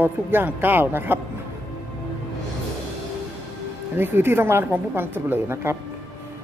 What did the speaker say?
ทุกย่างก้าวนะครับ อันนี้คือที่ทำงานของผู้พันสัปเหร่อนะครับ